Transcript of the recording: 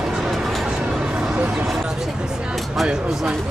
Hayır, o zaman.